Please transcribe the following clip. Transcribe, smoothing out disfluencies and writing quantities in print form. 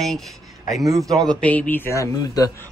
I moved all the babies and I moved the